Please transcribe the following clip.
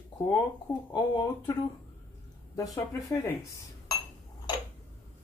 Coco ou outro da sua preferência.